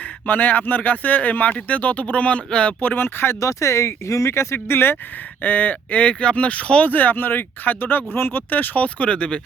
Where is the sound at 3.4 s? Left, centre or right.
Left.